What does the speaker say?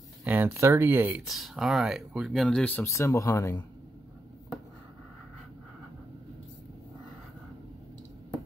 And 38. All right, we're going to do some symbol hunting.